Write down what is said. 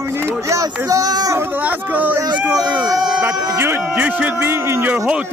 We need Yes, sir. Score the last goal and score early. But you should be in your hotel.